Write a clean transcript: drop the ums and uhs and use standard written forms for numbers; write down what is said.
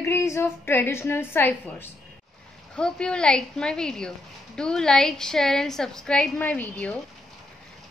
Categories of traditional ciphers. Hope you liked my video. Do like, share and subscribe my video.